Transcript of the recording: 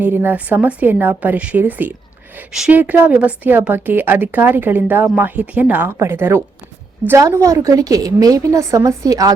ನೀರಿನ ಸಮಸ್ಯೆಯನ್ನ ಪರಿಶೀಲಿಸಿ ಶೀಘ್ರ ವ್ಯವಸ್ಥೆಯ ಬಗ್ಗೆ ಅಧಿಕಾರಿಗಳಿಂದ ಮಾಹಿತಿಯನ್ನ ಪಡೆದರು. ಜಾನುವಾರುಗಳಿಗೆ ಮೇವಿನ ಸಮಸ್ಯೆ.